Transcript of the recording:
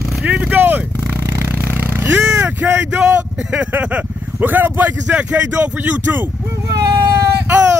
Keep it going. Yeah, K-Dog. What kind of bike is that, K-Dog, for YouTube? What? Oh.